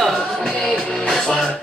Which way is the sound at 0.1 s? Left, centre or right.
Centre.